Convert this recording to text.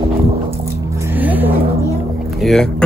Yeah.